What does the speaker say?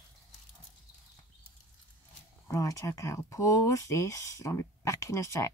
Right, okay, I'll pause this and I'll be back in a sec.